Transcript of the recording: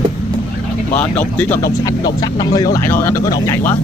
Mà anh đột chỉ cần đột, anh đột sắt 5 ly đổ lại thôi, anh đừng có đột dày quá.